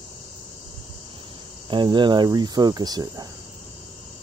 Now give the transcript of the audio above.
And then I refocus it.